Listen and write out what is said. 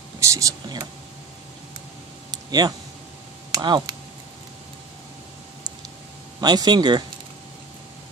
Let me see something here. Yeah. Wow. My finger.